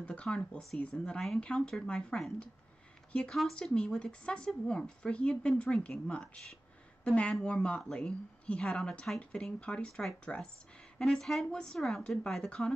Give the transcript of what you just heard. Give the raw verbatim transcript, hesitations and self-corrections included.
Of the carnival season that I encountered my friend. He accosted me with excessive warmth, for he had been drinking much. The man wore motley. He had on a tight-fitting parti-striped dress, and his head was surmounted by the conical.